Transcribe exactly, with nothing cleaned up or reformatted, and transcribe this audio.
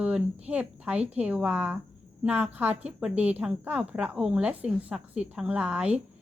ญ เทพไทเทวา นาคาธิบดีทั้งเก้าพระองค์และสิ่งศักดิ์สิทธิ์ทั้งหลาย